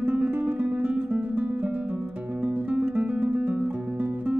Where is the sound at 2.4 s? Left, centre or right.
Right.